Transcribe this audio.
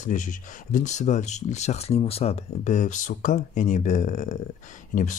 2. بالنسبة للشخص اللي مصاب بالسكر، يعني.